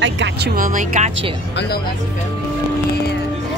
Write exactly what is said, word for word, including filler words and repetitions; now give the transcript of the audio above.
I got you, Mama. I got you. I'm the last family. Yeah.